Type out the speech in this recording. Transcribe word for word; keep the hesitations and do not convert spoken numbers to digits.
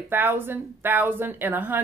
Thousand, thousand, and a hundred.